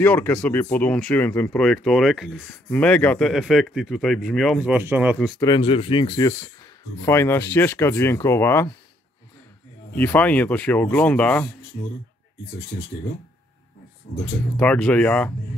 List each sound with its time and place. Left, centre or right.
0.0 s speech: centre
5.4 s speech: left
9.9 s speech: centre
14.6 s speech: centre